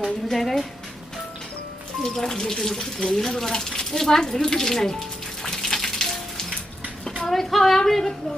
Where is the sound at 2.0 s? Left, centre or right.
Centre.